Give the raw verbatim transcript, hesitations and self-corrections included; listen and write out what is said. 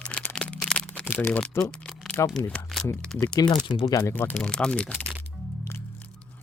일단 이것도 까봅니다. 중- 느낌상 중복이 아닐 것 같은 건 깝니다.